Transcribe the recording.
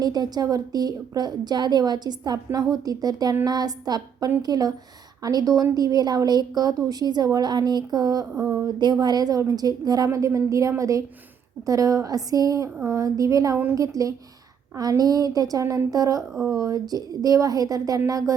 त्याच्यावरती ज्या देवाची स्थापना होती तर त्यांना स्थापन केलं आणि दोन दिवे लावले, एक तुळशीजवळ आणि एक देव्हाऱ्याजवळ, म्हणजे घरामध्ये मंदिरामध्ये. तर असे दिवे लावून घेतले आणि त्याच्यानंतर जे देव आहे तर त्यांना.